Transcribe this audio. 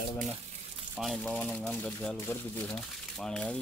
પાણી પાવાનું કામકાજ ચાલુ કરી દીધું છે. પાણી આવી.